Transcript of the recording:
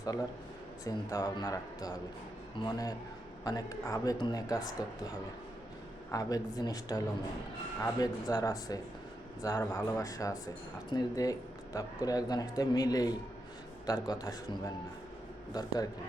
চলার চিন্তা ভাবনা রাখতে হবে। মনে অনেক আবেগ নিয়ে কাজ করতে হবে। আবেগ জিনিসটা হলো মেন। আবেগ যার আছে, যার ভালোবাসা আছে, আপনি যদি তাপ করে একজনের সাথে মিলেই তার কথা শুনবেন না, দরকার কি?